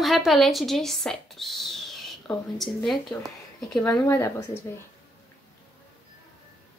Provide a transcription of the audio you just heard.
Um repelente de insetos. Ó, vou dizer bem aqui, ó. É que não vai dar pra vocês verem.